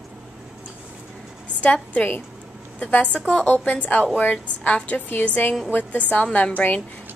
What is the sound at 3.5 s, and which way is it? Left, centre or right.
A woman's voice, left.